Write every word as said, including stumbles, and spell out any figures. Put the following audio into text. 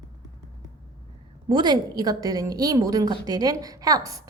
모든 이것들은, 이 모든 것들은 helps.